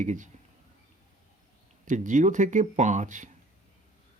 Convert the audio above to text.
লিখেছি। 0 থেকে 5।